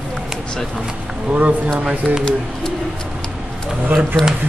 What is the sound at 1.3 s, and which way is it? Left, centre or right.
Speech, right.